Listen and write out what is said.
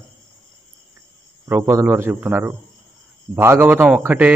ప్రభుపాదుల వారు చెబుతున్నారు, భాగవతం ఒక్కటే.